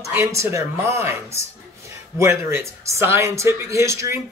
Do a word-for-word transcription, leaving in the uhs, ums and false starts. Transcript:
Into their minds, whether it's scientific history,